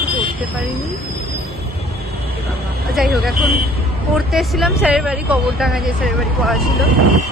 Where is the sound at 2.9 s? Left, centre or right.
Centre.